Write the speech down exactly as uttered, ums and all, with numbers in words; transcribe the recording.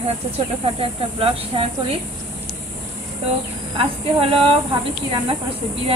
হচ্ছে ছোটোখাটো একটা ব্লগ শেয়ার করি। তো আজকে হলো ভাবি কি রান্না করছে? বিরিয়ানি।